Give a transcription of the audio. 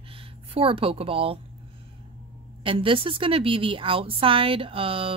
for a Pokeball. And this is going to be the outside of